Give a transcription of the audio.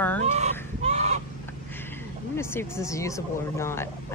Burned. I'm gonna see if this is usable or not.